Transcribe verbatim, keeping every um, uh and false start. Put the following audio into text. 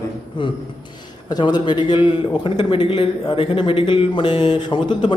হুম। আচ্ছা, আমাদের মেডিকেল, ওখানকার মেডিকেলের আর এখানে মেডিকেল মানে সমতুল তো।